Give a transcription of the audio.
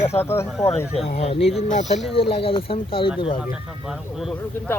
পরে। হ্যাঁ, নিজের না থাকলে যে লাগা যাচ্ছে আমি তারই দেবো আগে। কিন্তু।